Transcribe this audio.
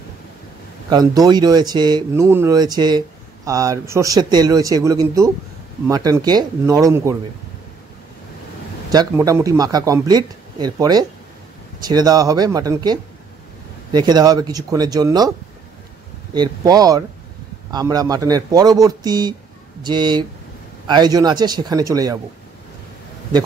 কারণ দই রয়েছে, নুন রয়েছে আর সর্ষের তেল রয়েছে, এগুলো কিন্তু মাটনকে নরম করবে। যাক, মোটামুটি মাখা কমপ্লিট। এরপরে ছেড়ে দেওয়া হবে মাটনকে, রেখে দেওয়া হবে কিছুক্ষণের জন্য। এরপর আমরা মাটনের পরবর্তী যে আয়োজন আছে সেখানে চলে যাব। দেখুন।